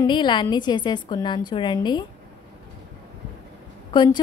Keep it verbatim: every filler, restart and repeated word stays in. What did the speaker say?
ఇలా అన్నీ చేసేసుకున్నాను చూడండి. కొంచెం.